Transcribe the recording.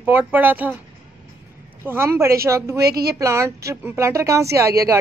Pot पड़ा था, तो हम बड़े शॉक्ड हुए कि ये प्लांटर कहाँ से आ गया।